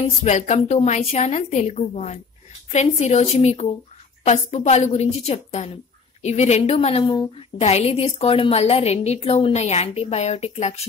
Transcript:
Friends, welcome to my channel Telugu wall. Friends, ఈరోజు మీకు పసుపు పాలు గురించి చెప్తాను. ఇవి రెండు మనము డైలీ తీసుకోవడం వల్ల రెండిట్లో ఉన్న యాంటీబయోటిక్ లక్షణాలు.